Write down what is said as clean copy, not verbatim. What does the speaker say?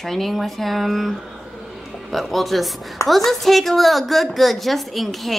Training with him, but we'll just take a little good just in case.